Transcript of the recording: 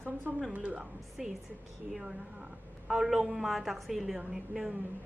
ส้มๆเหลืองๆสี Secure นะคะ เอาลงมาจากสีเหลืองนิดนึง